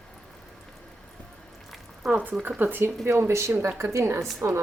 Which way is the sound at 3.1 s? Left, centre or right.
Right.